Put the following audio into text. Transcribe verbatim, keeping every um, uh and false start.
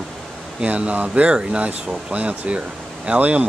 And uh, very nice full plants here. Allium.